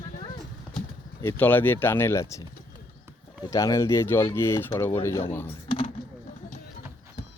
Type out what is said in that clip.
এর তলা দিয়ে টানেল আছে, এই টানেল দিয়ে জল গিয়ে এই সরোবরে জমা হয়।